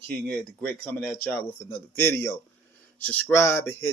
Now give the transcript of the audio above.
King Ed the Great coming at y'all with another video. Subscribe and hit